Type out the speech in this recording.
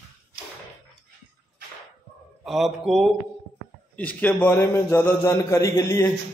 आपको इसके बारे में ज़्यादा जानकारी के लिए।